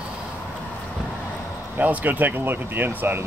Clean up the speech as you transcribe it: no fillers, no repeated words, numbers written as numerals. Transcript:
Now let's go take a look at the inside of